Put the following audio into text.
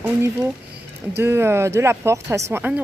Au niveau de la porte, elles sont 1,99